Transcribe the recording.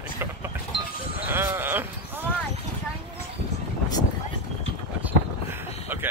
Mama, you can try. Okay.